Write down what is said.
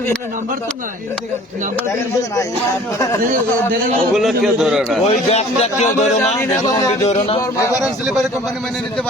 Number তো নাই, number. ওগুলো কেউ ধরো না। ওই ব্যাগটা কেউ ধরো না, বেশি ধরো না। Reference delivery company মেনে নিতে।